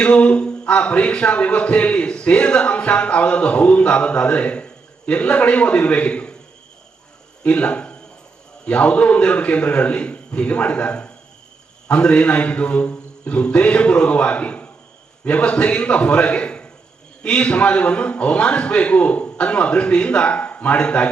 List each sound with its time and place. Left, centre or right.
0.0 s a man's voice: centre
7.4 s a man's voice: left